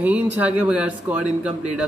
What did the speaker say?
शाहीन शाह के बगैर squad incomplete है।